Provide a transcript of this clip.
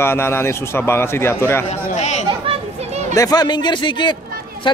Anak-anak ini susah banget sih diatur ya. Deva minggir sedikit.